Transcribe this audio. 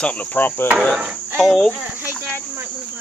Something to prop that up. Hold. Hey, Dad, you might want to.